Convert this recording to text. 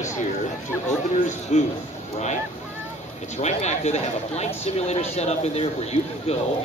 Here to Opener's booth, right? It's right back there. They have a flight simulator set up in there where you can go.